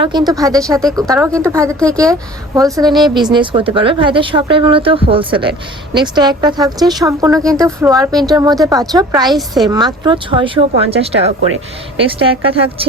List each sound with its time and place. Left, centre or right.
0.0 s a woman's voice: centre